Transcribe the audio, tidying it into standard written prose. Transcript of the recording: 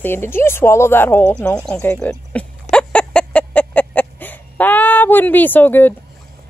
And did you swallow that whole? No? Okay, good. That wouldn't be so good.